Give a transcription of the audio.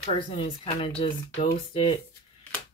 Person is kind of just ghosted.